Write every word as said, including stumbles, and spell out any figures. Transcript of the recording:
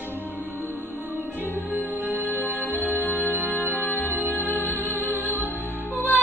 To you.